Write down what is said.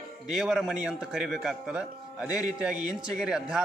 ದೇವರ ಮನಿ ಅಂತ ಕರಿಬೇಕಾಗ್ತದೆ. ಅದೇ ರೀತಿಯಾಗಿ ಇಂಚಗೇರಿ ಅಧ್ಯಾತ್ಮ.